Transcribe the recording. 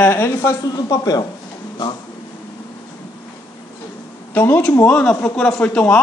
Ele faz tudo no papel. Tá? Então, no último ano, a procura foi tão